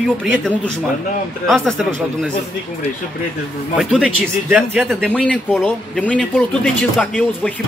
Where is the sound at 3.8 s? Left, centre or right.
Centre.